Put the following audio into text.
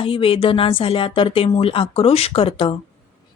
काही वेदना झाल्या तर ते मूल आक्रोश करतं.